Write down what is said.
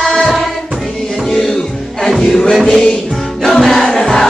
Me and you, and you and me, no matter how.